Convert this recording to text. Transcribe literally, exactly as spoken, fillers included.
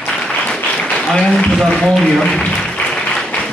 I am to the harmonium.